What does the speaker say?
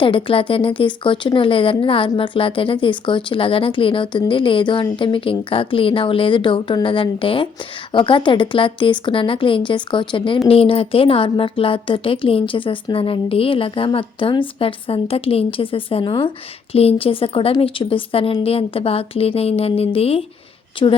తడి క్లాత్ అయినా తీసుకోవచ్చు, లేదంటే నార్మల్ క్లాత్ అయినా తీసుకోవచ్చు. ఇలాగైనా క్లీన్ అవుతుంది. లేదు అంటే మీకు ఇంకా క్లీన్ అవ్వలేదు డౌట్ ఉన్నదంటే ఒక తడి క్లాత్ తీసుకున్నా క్లీన్ చేసుకోవచ్చు అండి. నేను అయితే నార్మల్ క్లాత్ తోటే క్లీన్ చేసేస్తున్నానండి. ఇలాగా మొత్తం స్పెట్స్ అంతా క్లీన్ చేసేసాను. క్లీన్ చేసా కూడా మీకు చూపిస్తానండి ఎంత బాగా క్లీన్ అయిందనేది.